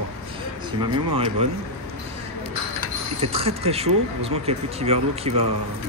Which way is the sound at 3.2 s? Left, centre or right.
Centre.